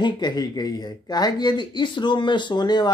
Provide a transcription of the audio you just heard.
कही गई है। क्या है कि यदि इस रूम में सोने